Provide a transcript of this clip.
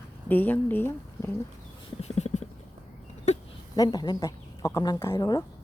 ดียังดียังไหนนะ เล่นไปเล่นไป ออกกำลังกายแล้ว